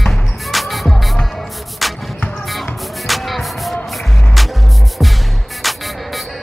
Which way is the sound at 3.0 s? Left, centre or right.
Centre.